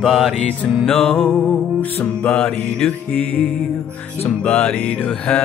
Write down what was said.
Somebody to know, somebody to heal, somebody to have.